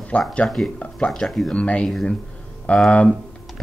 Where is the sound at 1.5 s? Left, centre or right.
Centre.